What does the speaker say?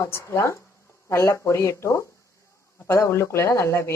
வச்சுக்கலாம். நல்லா பொரியட்டும். அப்போ தான் உள்ளுக்குள்ளெல்லாம் நல்லா.